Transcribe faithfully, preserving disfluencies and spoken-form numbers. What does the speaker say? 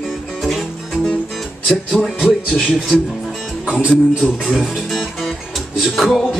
Tectonic plates are shifting, continental drift. There's a cold